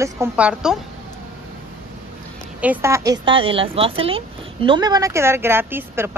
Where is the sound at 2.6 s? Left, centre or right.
Centre.